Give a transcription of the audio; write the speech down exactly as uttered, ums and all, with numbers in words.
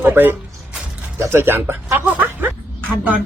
เอาไป จัดใส่จานปะ เอาพ่อปะมา ขั้นตอน